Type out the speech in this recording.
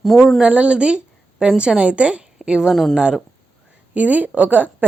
3 నెలలది pension అయితే ఇవ్వనున్నారు. ఇది ఒక.